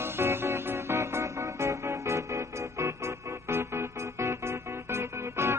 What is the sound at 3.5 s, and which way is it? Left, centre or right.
Music, right.